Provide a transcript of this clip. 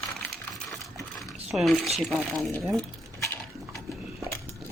Soyulmuş çiğ bademlerim.